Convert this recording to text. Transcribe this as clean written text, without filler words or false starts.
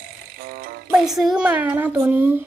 ไปซื้อมานะตัวนี้